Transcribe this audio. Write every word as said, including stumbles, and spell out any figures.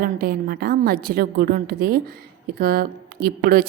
ఉంటాయి అన్నమాట. మధ్యలో గుడి ఉంటుంది. ఇక ఇప్పుడు.